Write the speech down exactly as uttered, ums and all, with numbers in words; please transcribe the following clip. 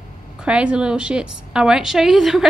Crazy little shits. I won't show you the rest.